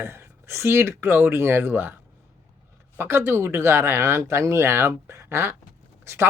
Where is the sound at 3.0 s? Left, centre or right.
Right.